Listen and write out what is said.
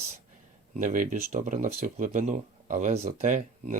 Не виб'єш добре на всю глибину, але зате не.